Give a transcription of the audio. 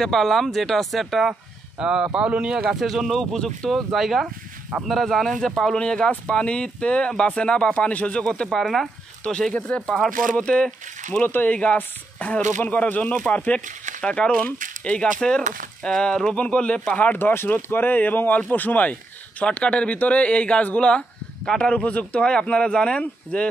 পারলাম যেটা হচ্ছে একটা পাউলোনিয়া গাছের জন্য উপযুক্ত জায়গা। আপনারা জানেন যে পাউলোনিয়া গাছ পানিতে বাঁচে না বা পানি সহ্য করতে পারে না, তো সেই ক্ষেত্রে পাহাড় পর্বতে মূলত এই গাছ রোপণ করার জন্য পারফেক্ট। তার কারণ এই গাছের রোপণ করলে পাহাড় ধস রোধ করে এবং অল্প সময় শর্টকাটের ভিতরে এই গাছগুলা কাটার উপযুক্ত হয়। আপনারা জানেন যে